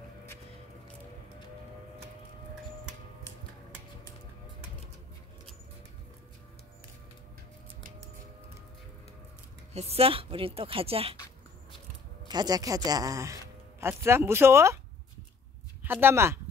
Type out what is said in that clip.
됐어? 우린 또 가자. 가자, 가자. 봤어? 무서워? 하담아.